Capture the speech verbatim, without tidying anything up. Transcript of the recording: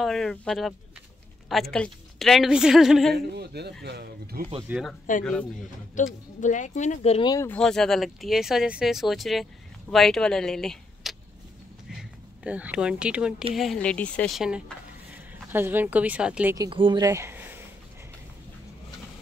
और मतलब आजकल ट्रेंड भी चल रहा है। वो होते हैं ना, अपना धूप होती है ना, हाँ जी। गर्म नहीं होता। तो ब्लैक में ना गर्मी भी बहुत ज़्यादा लगती है, इस वजह से सोच रहे हैं वाइट वाला ले लें। तो ट्वेंटी ट्वेंटी है, लेडीज सेशन है, हस्बैंड को भी साथ लेके घूम रहा है।